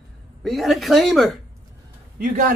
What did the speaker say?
But you got to claim her. You got